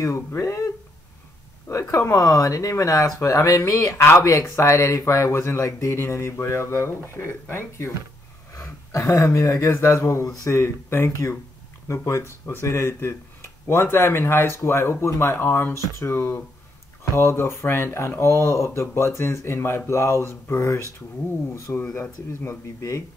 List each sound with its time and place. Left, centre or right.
0.0 s speech: left
1.7 s speech: left
8.5 s speech: left